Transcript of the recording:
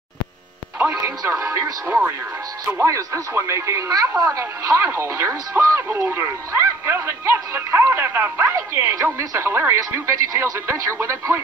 Vikings are fierce warriors. So why is this one making pot holders? Pot holders? Pot holders? That goes against the code of the Vikings! Don't miss a hilarious new VeggieTales adventure with a great